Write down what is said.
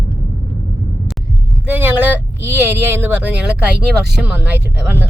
ഇത് ഞങ്ങൾ ഈ ഏരിയ എന്ന് പറഞ്ഞാൽ ഞങ്ങൾ കഴിഞ്ഞ വർഷം വന്നായിട്ടുണ്ട്.